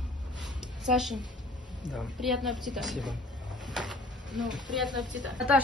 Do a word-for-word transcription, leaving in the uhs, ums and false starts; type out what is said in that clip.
Саша, Да. приятного аппетита. Спасибо. Ну, приятного аппетита. Наташа.